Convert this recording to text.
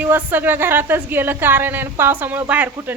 दिवस सगळं घरातच गेलं, कारण आहे पावसामुळे बाहेर कुठं.